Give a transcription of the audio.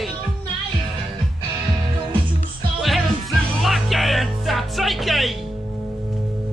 We're having souvlaki and tzatziki.